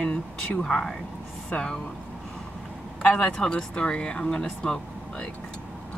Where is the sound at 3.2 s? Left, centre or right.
Centre.